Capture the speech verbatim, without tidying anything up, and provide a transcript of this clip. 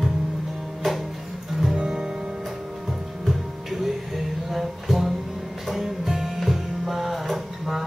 ด้วยเหตุและผลที่มีมากมาย